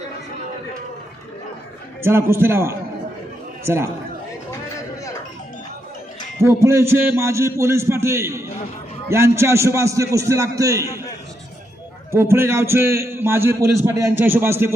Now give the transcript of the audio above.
चला कुस्ती लावा, चला. पोपळेचे माजी पोलीस पाटील यांच्या शुभास्ते कुस्ती लागते. पोपळे गावचे माजी पोलीस पाटील यांच्या शुभास्ते.